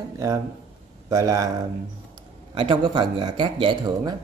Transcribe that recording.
Gọi là ở trong cái phần các giải thưởng á.